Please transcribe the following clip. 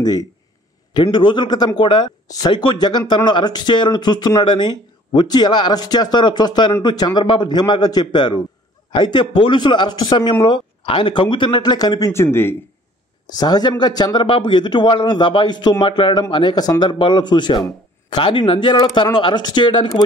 2 రోజుల క్రితం కూడా సైకో జగన్ తనను అరెస్టు చేయాలని చూస్తున్నాడని, వచ్చి ఎలా అరెస్ట్ చేస్తారో చూస్తానంటూ చంద్రబాబు ధీమాగా చెప్పారు. అయితే పోలీసుల అరెస్టు సమయంలో ఆయన కంగుతిన్నట్లే కనిపించింది. సహజంగా చంద్రబాబు ఎదుటి వాళ్లను దబాయిస్తూ మాట్లాడడం అనేక సందర్భాల్లో చూశాం. కానీ నంద్యాలలో తనను అరెస్టు చేయడానికి